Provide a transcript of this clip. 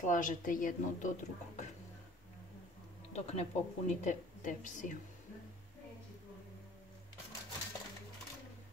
Slažete jedno do drugog dok ne popunite tepsiju.